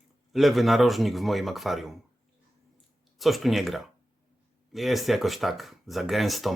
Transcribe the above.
Lewy narożnik w moim akwarium. Coś tu nie gra. Jest jakoś tak za gęsto.